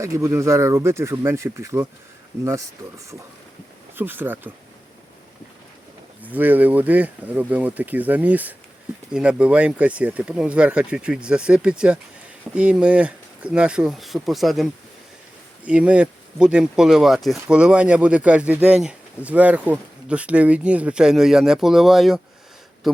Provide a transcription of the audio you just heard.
Так і будемо зараз робити, щоб менше пішло на торфу. Субстрату. Влили води, робимо такий заміс і набиваємо касети. Потім зверху чуть-чуть засипеться, і ми нашу посадимо, і ми будемо поливати. Поливання буде кожен день зверху, дощливі дні, звичайно, я не поливаю.